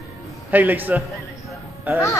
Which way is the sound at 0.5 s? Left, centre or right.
Right.